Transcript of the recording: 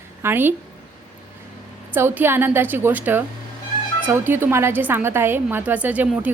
आणि चौथी आनंदाची गोष्ट, चौथी तुम्हाला जे सांगत आहे महत्त्वाचं, जे मोठी.